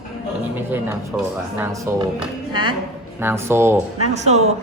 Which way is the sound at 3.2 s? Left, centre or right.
Centre.